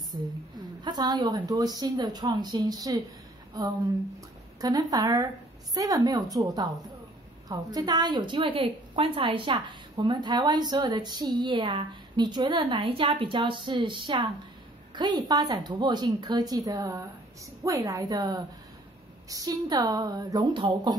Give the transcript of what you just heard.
司，它常常有很多新的创新是，可能反而 Seven 没有做到的。好，所以大家有机会可以观察一下我们台湾所有的企业啊，你觉得哪一家比较是像可以发展突破性科技的未来的新的龙头公？